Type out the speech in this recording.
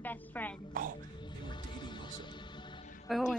Best friend. Oh, they were dating also. Wait.